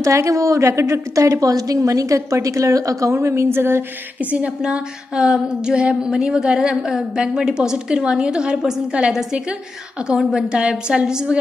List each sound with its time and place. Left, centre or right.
0.0 s a woman's voice: right
0.7 s a woman's voice: right
1.1 s a woman's voice: right
3.2 s a woman's voice: right
4.2 s a sound: right
4.6 s speech: centre